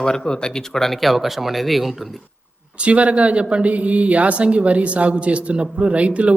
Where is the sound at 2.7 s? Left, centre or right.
Right.